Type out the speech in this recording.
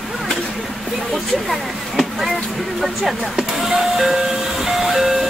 こっちやんな。